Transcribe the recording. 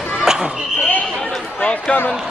Ball's coming.